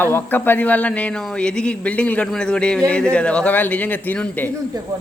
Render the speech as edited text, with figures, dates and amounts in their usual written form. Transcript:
ఆ ఒక్క 10 వల్ల నేను ఎదిగి బిల్డింగ్లు కట్టుకునేది కూడా ఏమి లేదు కదా, ఒకవేళ నిజంగా తినుంటే. తినుంటే కూడా.